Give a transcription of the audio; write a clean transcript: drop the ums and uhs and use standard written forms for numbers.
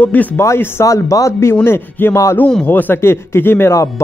24-22 साल बाद भी उन्हें ये मालूम हो सके कि ये मेरा।